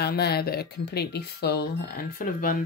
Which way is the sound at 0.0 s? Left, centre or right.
Left.